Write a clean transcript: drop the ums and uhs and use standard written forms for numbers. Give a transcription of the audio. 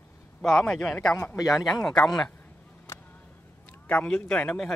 Bỏ mày chỗ này nó cong, bây giờ nó vẫn còn cong nè. Cong với chỗ này nó mới hơi.